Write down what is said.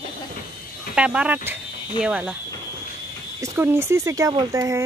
Favourite ये वाला, इसको निशी से क्या बोलते हैं?